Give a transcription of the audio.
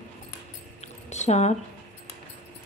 4।